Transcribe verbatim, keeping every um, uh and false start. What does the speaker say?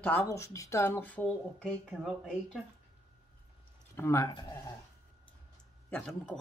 Tafels die staan nog vol. Oké, ik kan wel eten. Maar uh, ja, dat moet ik.